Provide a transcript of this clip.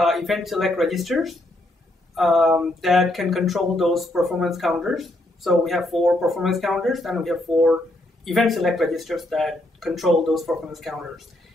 Event select registers that can control those performance counters. So we have 4 performance counters and we have 4 event select registers that control those performance counters.